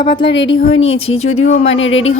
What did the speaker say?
পাতলা রেডি হয়ে নিয়েছি, যদিও মানে রেডি।